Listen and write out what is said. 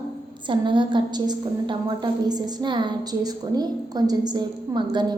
సన్నగా కట్ చేసుకున్న టమాటా పీసెస్ని యాడ్ చేసుకొని కొంచెం సేపు మగ్గని.